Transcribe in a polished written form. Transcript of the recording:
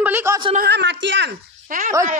Balik o sono ha matian. Oi.